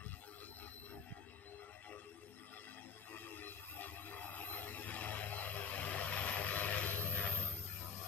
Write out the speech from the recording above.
(no speech)